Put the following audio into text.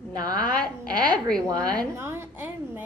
Not everyone. Not.